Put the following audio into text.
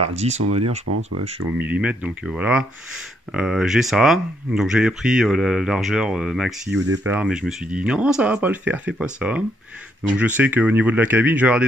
Par 10, on va dire, je pense. Ouais, je suis au millimètre, donc voilà. J'ai ça. Donc j'avais pris la largeur maxi au départ, mais je me suis dit non, ça va pas le faire, fais pas ça. Donc je sais qu'au niveau de la cabine, je vais avoir des